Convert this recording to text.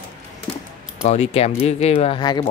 Còn đi kèm với cái hai cái bộ.